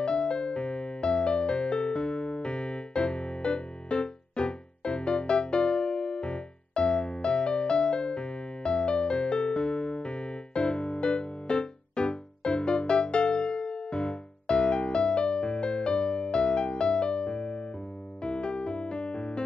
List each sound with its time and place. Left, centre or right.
0.0 s music: left